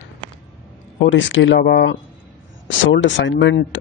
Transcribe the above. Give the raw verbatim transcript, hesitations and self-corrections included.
और इसके अलावा सोल्ड असाइनमेंट।